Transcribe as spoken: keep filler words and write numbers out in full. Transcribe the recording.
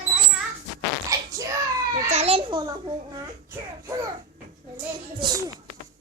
เดี๋ยวจะเล่นฮูลาฮูปนะ เดี๋ยวเล่นให้ดู